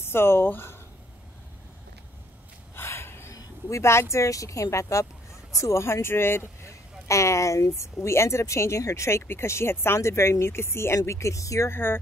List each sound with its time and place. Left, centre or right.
0.0 s speech: left
2.7 s a sound: left
3.6 s speech: left
6.6 s speech: left
11.7 s speech: left